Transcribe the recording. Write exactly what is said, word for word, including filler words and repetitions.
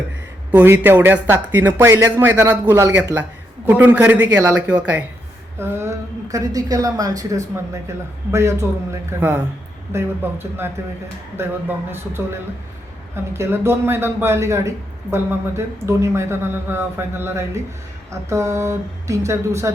तोही तेवढ्याच ताकदीनं पहिल्याच मैदानात गुलाल घेतला. कुठून खरेदी केला किंवा काय? अं, खरेदी केला माळशिरसमधनं केला, भैया चोरुमलेंकडे. हा दैवत भाऊचे नातेवाईक आहे, दैवत भाऊने सुचवलेलं आणि केलं. दोन मैदान पळाली गाडी बलमामध्ये, दोन्ही मैदानाला फायनलला राहिली. आता तीन चार दिवसात.